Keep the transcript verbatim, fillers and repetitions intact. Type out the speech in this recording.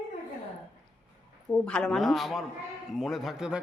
খুব ভালো মানুষ। আমার মনে থাকতে থাকতে।